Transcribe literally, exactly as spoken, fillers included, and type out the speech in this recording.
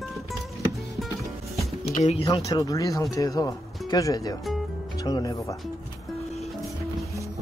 이게 이 상태로 눌린 상태에서 껴줘야 돼요. 잠근 레버가.